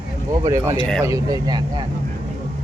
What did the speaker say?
โอ้บ่ได้มาเรียนพอหยุดเลยยากงาน